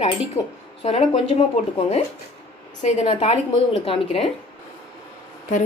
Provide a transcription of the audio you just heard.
அடிக்கும். ஸோ அதனால் கொஞ்சமாக போட்டுக்கோங்க. ஸோ இதை நான் தாளிக்கும் போது உங்களுக்கு காமிக்கிறேன். பாருங்க.